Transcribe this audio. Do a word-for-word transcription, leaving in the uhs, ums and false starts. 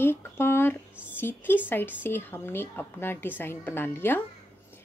एक बार सीधी साइड से हमने अपना डिज़ाइन बना लिया।